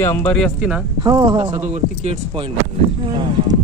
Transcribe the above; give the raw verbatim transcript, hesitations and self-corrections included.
अंबारी असती ना, हो हो तसा तो वरती केट्स पॉइंट बांधलाय.